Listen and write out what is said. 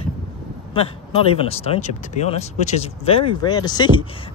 Not even a stone chip, to be honest, which is very rare to see.